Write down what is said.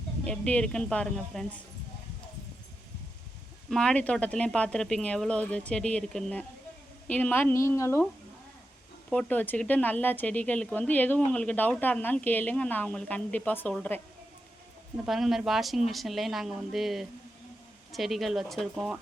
எப்படி இருக்குன்னு பாருங்கள் ஃப்ரெண்ட்ஸ். மாடி தோட்டத்துலேயும் பார்த்துருப்பீங்க எவ்வளோ இது செடி இருக்குன்னு. இது மாதிரி நீங்களும் போட்டு வச்சுக்கிட்டு நல்லா செடிகளுக்கு வந்து எதுவும் உங்களுக்கு டவுட்டாக இருந்தாலும் கேளுங்க, நான் உங்களுக்கு கண்டிப்பாக சொல்கிறேன். இந்த பாருங்கள், இந்த மாதிரி வாஷிங் மிஷின்லேயே நாங்கள் வந்து செடிகள் வச்சுருக்கோம்.